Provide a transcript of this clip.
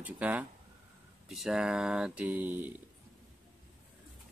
Juga bisa di.